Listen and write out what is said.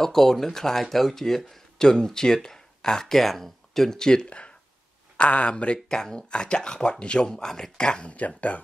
កូននឹងក្លាយទៅជាជនជាតិអាកាំងជនជាតិអាមេរិកាំងអាចក្រវ៉ាត់និយមអាមេរិកាំងអញ្ចឹងទៅ។